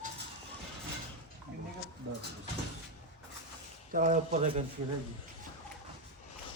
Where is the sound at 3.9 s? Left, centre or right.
Right.